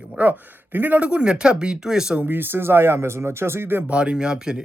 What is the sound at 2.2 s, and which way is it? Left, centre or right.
Speech, right.